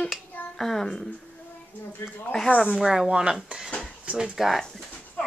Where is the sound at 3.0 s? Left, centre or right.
Right.